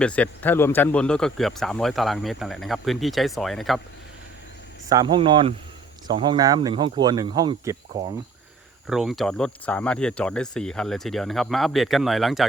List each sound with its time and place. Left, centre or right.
0.0 s speech: centre
4.9 s speech: centre
8.9 s speech: centre